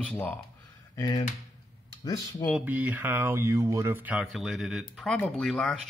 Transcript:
Law. And this will be how you would have calculated it probably last